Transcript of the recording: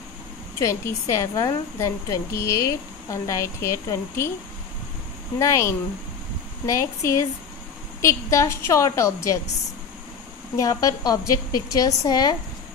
27, then 28 and write here 29. Next is tick the short objects. यहाँ पर object pictures हैं।